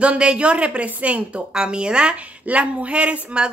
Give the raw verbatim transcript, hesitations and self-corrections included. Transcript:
Donde yo represento a mi edad las mujeres maduras.